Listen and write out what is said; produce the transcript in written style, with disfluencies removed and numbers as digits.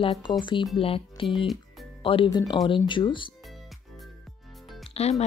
Black coffee, black tea, or even orange juice. I am